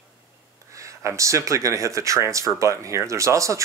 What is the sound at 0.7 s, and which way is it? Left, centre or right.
Speech, right.